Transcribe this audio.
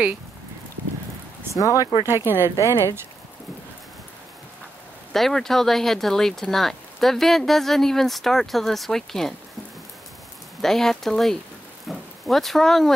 It's not like we're taking advantage. They were told they had to leave tonight. The event doesn't even start till this weekend. They have to leave. What's wrong with